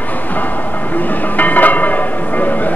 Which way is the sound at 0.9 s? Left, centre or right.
Left.